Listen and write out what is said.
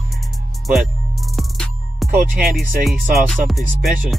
But Coach Handy said he saw something special in